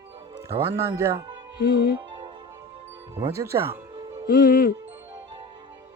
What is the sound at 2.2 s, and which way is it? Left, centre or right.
Music, centre.